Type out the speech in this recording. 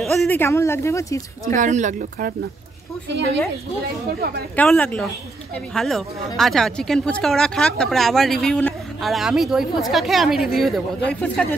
ও দিদি, কেমন লাগছে গো চিজ ফুচকা? দারুণ লাগলো, খারাপ না। কেমন লাগলো? ভালো। আচ্ছা, চিকেন ফুচকা ওরা খাক, তারপরে আবার রিভিউ। আর আমি দই ফুচকা খেয়ে আমি রিভিউ দেবো। দই ফুচকা।